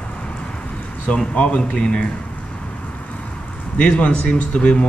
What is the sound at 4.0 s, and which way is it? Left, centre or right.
Speech, left.